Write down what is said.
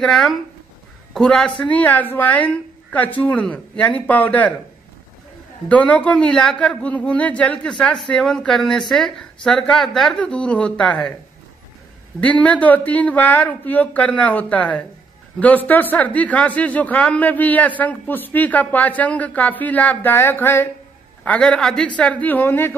ग्राम खुरासनी अजवाइन का चूर्ण यानी पाउडर, दोनों को मिलाकर गुनगुने जल के साथ सेवन करने से सर का दर्द दूर होता है। दिन में 2-3 बार उपयोग करना होता है। दोस्तों, सर्दी खांसी जुकाम में भी यह शंखपुष्पी का पाचंग काफी लाभदायक है। अगर अधिक सर्दी होने के